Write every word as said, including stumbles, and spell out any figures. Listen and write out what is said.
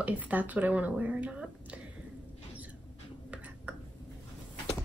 If that's what I want to wear or not. So, back.